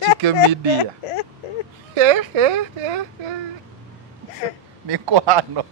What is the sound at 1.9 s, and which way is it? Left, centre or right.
Speech, right.